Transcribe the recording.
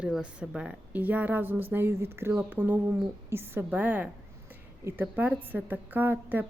Себе. І я разом з нею відкрила по-новому і себе. І тепер це така тепла.